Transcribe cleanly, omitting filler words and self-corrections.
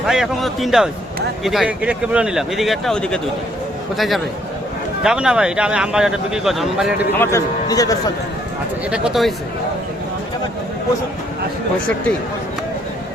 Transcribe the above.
ভাই এখন তো তিনটা হয়েছে। এদিকে এটা কেবল নিলাম, এদিকে একটা, ওইদিকে দুইটা। কোথায় যাবে? যাবে না ভাই, এটা আমি আমবাড়িহাটে বিক্রি করে দেবো। আমবাড়িহাটে বিক্রি আমার করবেন? নিজের ব্যবসা। আচ্ছা, এটা কত হয়েছে? 65। 65।